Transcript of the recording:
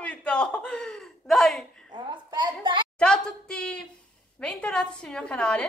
Subito! Dai! Aspetta! Ciao a tutti! Bentornati sul mio canale.